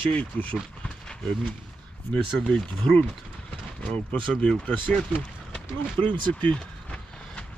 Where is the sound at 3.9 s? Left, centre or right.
Left.